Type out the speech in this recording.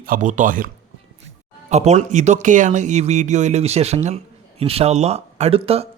അബൂ താഹിർ. അപ്പോൾ ഇതൊക്കെയാണ് ഈ വീഡിയോയിലെ വിശേഷങ്ങൾ. ഇൻഷാ അല്ലാ അടുത്ത